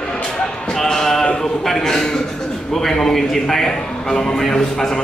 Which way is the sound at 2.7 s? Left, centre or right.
Centre.